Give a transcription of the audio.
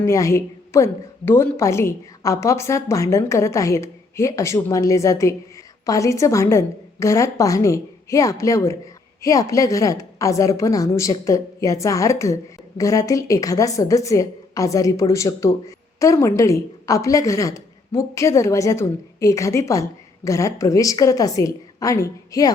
आहे, पण दोन पाली आपापसात भांडण करत आहेत हे अशुभ मानले जाते. पालीचं भांडण घरात पाहणे हे आपल्या घरात आजारपण आणू शकतं. याचा अर्थ घरातील एखादा सदस्य आजारी पडू शकतो. तर मंडळी, आपल्या घरात मुख्य दरवाजातून एखादी पाल घरात प्रवेश करत असेल आणि हे.